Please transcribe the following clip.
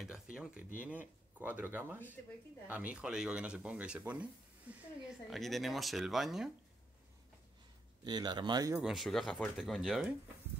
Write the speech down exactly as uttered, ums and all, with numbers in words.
Habitación que tiene cuatro camas. A mi hijo le digo que no se ponga y se pone. Aquí tenemos el baño, el armario con su caja fuerte con llave.